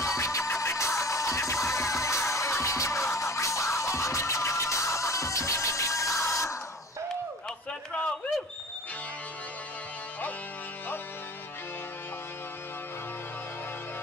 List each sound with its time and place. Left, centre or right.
0.0 s music: left